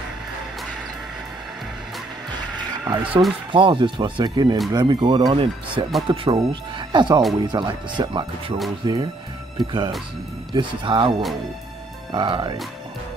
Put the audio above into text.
All right, so let's pause this for a second and let me go on and set my controls. As always, I like to set my controls there because this is how I roll. All right.